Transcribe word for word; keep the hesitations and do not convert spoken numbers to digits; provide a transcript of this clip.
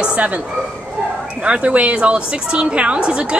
seventh. And Arthur weighs all of sixteen pounds. He's a good